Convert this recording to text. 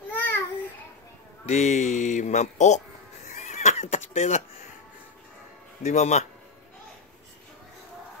Di mamá. ¡Oh! Estás peda. Di mamá.